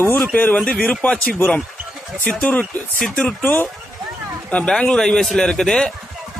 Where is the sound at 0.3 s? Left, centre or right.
Left.